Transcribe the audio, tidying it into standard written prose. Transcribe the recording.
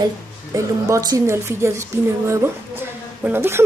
El unboxing del fidget spinner nuevo. Bueno, déjame.